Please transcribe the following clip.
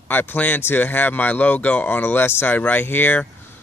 I plan to have my logo on the left side right here.